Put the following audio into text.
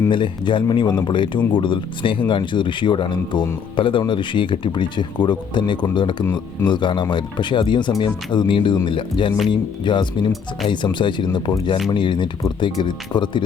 ഇന്നലെ ജാൻമണി വന്നപ്പോൾ ഏറ്റവും കൂടുതൽ സ്നേഹം കാണിച്ചത് ഋഷിയോടാണെന്ന് തോന്നുന്നു. പലതവണ ഋഷിയെ കെട്ടിപ്പിടിച്ച് കൂടെ തന്നെ കൊണ്ടു നടക്കുന്നത് കാണാമായിരുന്നു. പക്ഷേ അധികം സമയം അത് നീണ്ടു നിന്നില്ല. ജാൻമണിയും ജാസ്മിനും ആയി സംസാരിച്ചിരുന്നപ്പോൾ ജാൻമണി എഴുന്നേറ്റ് പുറത്തിരുന്ന്.